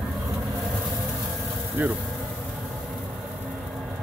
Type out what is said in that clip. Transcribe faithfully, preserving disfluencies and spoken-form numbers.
Beautiful.